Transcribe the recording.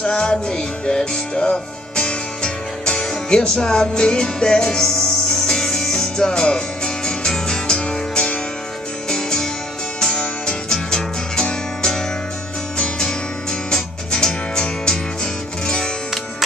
I need that stuff. I guess I need that stuff.